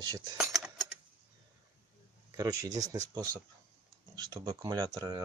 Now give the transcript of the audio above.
Значит, короче, единственный способ, чтобы аккумуляторы